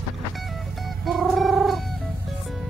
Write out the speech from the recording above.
(no speech)